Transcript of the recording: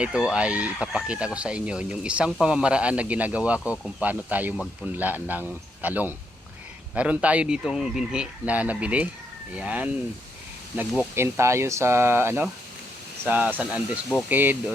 Ito ay ipapakita ko sa inyo yung isang pamamaraan na ginagawa ko kung paano tayo magpunla ng talong. Meron tayo ditong binhi na nabili. Ayan. Nag-walk in tayo sa San Andres Bukid.